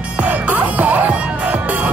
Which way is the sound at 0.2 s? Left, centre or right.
Right.